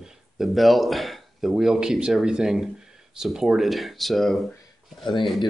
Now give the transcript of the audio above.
The belt, the wheel keeps everything supported. So I think it gives